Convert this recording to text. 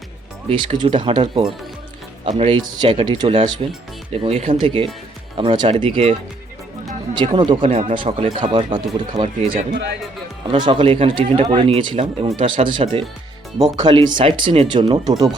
বেশ কিছুটা হাঁটার পর আপনারা এই জায়গাটি চলে আসবেন এবং এখান থেকে আপনারা চারিদিকে যে কোনো দোকানে আপনার সকালে খাবার বা দুপুরে খাবার পেয়ে যাবেন। আমরা সকালে এখানে টিফিনটা করে নিয়েছিলাম এবং তার সাথে সাথে বকখালি সাইট সিনের জন্য টোটো।